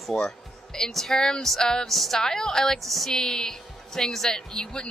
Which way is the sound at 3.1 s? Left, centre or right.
Centre.